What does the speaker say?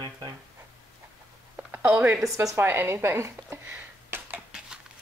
Anything. Elevate to specify anything.